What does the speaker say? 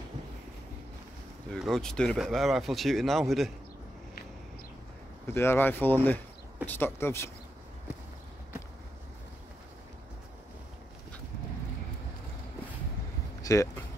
There we go, just doing a bit of air rifle shooting now with the air rifle on the stock doves. See it.